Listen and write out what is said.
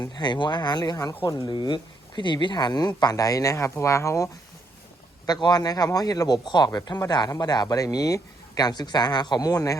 ให้หัวอาหารหรืออาหารคนหรือพิถีพิถันปานใดนะครับ เพราะว่าเฮา แต่ก่อนนะครับเฮาเฮ็ดระบบคอกแบบธรรมดาธรรมดาบ่ได้มีการศึกษาหาข้อมูลนะครับ